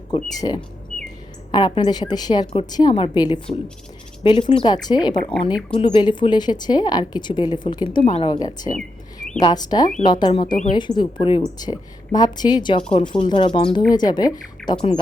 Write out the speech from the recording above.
করছে। আর আপনাদের সাথে শেয়ার করছি আমার বেলি ফুল। বেলি ফুল গাছে এবার অনেকগুলো বেলি ফুল এসেছে, আর কিছু বেলি ফুল কিন্তু মারাও গেছে। গাছটা লতার মতো হয়ে শুধু উপরে উঠছে। ভাবছি যখন ফুল ধরা বন্ধ হয়ে যাবে তখন।